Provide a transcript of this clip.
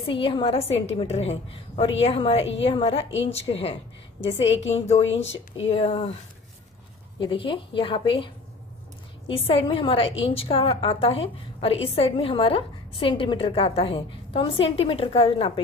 जैसे ये हमारा सेंटीमीटर है और ये हमारा इंच के है, जैसे 1 इंच 2 इंच, ये देखिए यहाँ पे इस साइड में हमारा इंच का आता है और इस साइड में हमारा सेंटीमीटर का आता है। तो हम सेंटीमीटर का नापेंगे।